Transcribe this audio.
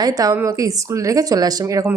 তাও আমি ওকে স্কুলে রেখে চলে আসলাম এরকম।